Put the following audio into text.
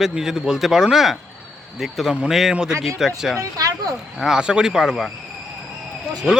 তুমি যদি বলতে পারো না, দেখতে তোমার মনের মধ্যে গিফট একটা। পারবো? হ্যাঁ, আশা করি পারবা। বলবো।